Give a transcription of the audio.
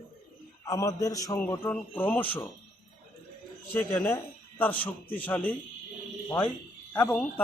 আমাদের সংগঠন ক্রমশ সেখানে তার শক্তিশালী হয় এবং।